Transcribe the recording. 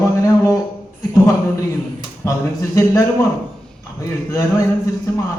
അങ്ങനെയാണല്ലോ ഇപ്പൊ പറഞ്ഞുകൊണ്ടിരിക്കുന്നത്. അപ്പൊ അതിനനുസരിച്ച് എല്ലാവരും മാറും. അപ്പൊ എഴുത്തുകാരും അതിനനുസരിച്ച് മാറണം.